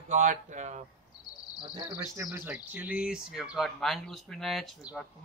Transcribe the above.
Got other vegetables like chilies, we have got Mangalore spinach, we got.